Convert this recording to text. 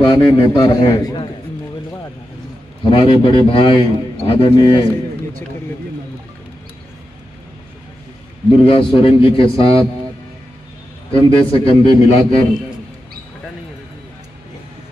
पुराने नेता रहे हमारे बड़े भाई आदरणीय दुर्गा सोरेन जी के साथ कंधे से कंधे मिलाकर।